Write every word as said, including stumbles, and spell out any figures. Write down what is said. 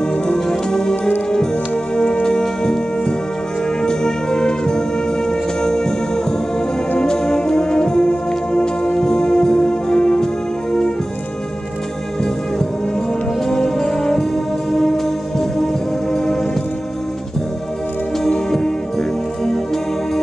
(no speech)